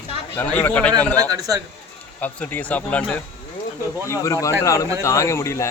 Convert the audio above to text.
நண்பரோட கடைக்கு வந்தோம், கப்ஸ் டீ சாப்பிடலான்ட்டு. இவர் பண்ற அலும்பு தாங்க முடியல.